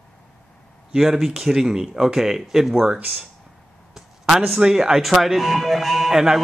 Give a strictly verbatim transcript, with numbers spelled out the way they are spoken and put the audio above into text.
You gotta be kidding me. Okay, it works. Honestly, I tried it and I